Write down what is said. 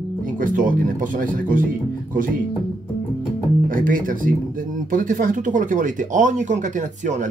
In quest'ordine, possono essere così, così, ripetersi, potete fare tutto quello che volete. Ogni concatenazione.